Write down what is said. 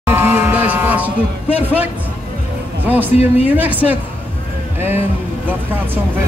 Hier in deze klasse doet perfect. Zoals hij hem hier wegzet. En dat gaat zo meteen.